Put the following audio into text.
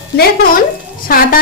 দেখুন, 7।